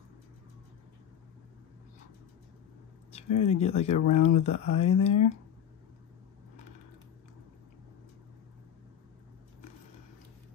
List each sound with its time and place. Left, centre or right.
3.3 s speech: centre